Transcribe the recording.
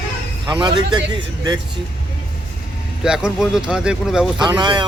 থানা দিকটা কি দেখছি। তো এখন পর্যন্ত থানা থেকে কোনো ব্যবস্থা থানায়।